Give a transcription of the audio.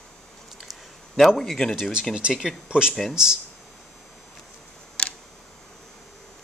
Now what you're going to do is you're going to take your push pins.